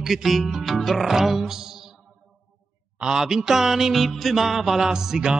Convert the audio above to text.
Cuti brons. A 20 ani mi fumava la sigara.